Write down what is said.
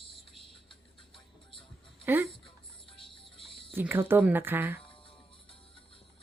อะ กินข้าวต้มนะคะ